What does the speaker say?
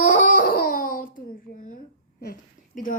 Otur şöyle. Hı. Bir de.